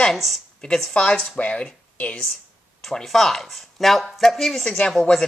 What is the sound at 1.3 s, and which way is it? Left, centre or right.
Speech, left.